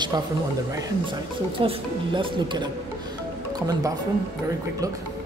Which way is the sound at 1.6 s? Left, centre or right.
Centre.